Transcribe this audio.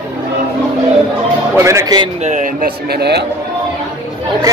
المهم هنا كاين الناس من هنايا.